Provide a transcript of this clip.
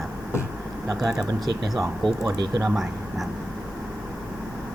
แล้วก็ดับเบิลคลิกในส่วนของ Group OD ขึ้นมาใหม่นะครับ